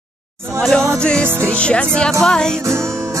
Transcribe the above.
Самолеты встречать я пойду.